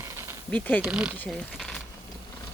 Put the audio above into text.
밑에 좀 해주셔요.